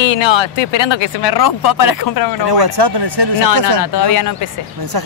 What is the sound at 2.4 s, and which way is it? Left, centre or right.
Speech, right.